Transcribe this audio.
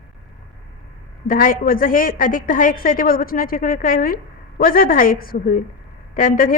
10 वजा हे अधिक 10 एक्स आहे, ते बरोबर चिन्हाच्या इकडे काय होईल? वजा 10 एक्स होईल. त्यानंतर हे.